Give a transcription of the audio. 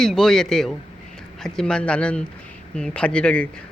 입어야 돼요. 하지만 나는 바지를.